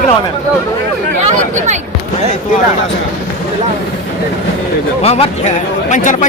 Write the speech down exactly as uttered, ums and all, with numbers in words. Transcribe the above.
पंचाला.